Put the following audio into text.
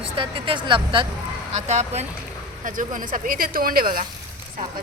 घुसतात तिथेच लपतात. आता आपण हा जो गणू साप, इथे तोंड आहे बघा सापाचं.